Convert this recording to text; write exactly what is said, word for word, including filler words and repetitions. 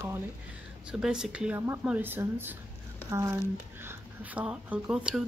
Call it. So basically I'm at Morrison's and I thought I'll go through.